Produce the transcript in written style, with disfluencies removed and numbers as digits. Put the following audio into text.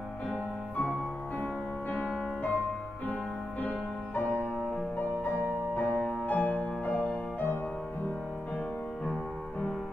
(no speech)